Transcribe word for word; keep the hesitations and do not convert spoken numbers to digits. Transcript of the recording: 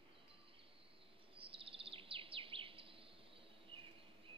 (no speech)